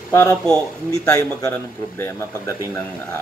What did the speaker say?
Para po hindi tayo magkaroon ng problema pagdating ng